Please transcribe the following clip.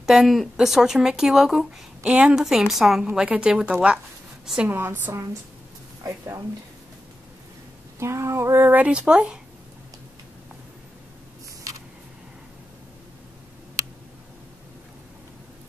Then the Sorter Mickey logo and the theme song, like I did with the last sing-along songs I filmed. Now we're ready to play.